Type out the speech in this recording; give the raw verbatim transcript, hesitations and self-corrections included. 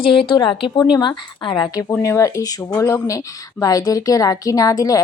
যেহেতু রাখি পূর্ণিমা, আর রাখি পূর্ণিমার এই শুভ লগ্নে ভাইদেরকে রাখি না দিলে।